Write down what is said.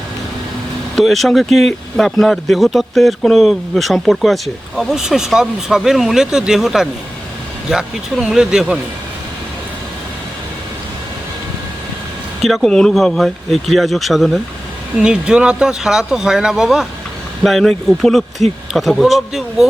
তো এর সঙ্গে কি আপনার দেহতত্ত্বের কোনো সম্পর্ক আছে? অবশ্যই, সবের মূলে তো দেহটা নেই, যা কিছুর মূলে দেহ নেই। কীরকম অনুভব হয় এই ক্রিয়াযোগ সাধনে? নির্জনতা ছাড়া তো হয় না বাবা। না, এমনি উপলব্ধি কথা বলছি। উপলব্ধি।